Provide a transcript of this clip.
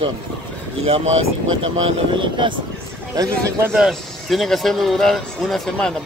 Y le vamos a dar 50 más a la bella casa. Esos 50 tienen que hacerlo durar una semana.